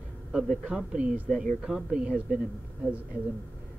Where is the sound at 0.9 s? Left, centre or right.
Centre.